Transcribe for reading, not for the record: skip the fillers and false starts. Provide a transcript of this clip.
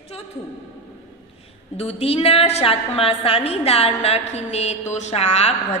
ચોથું, દૂધીના શાકમાં સાની દાળ નાખીને તો શાક.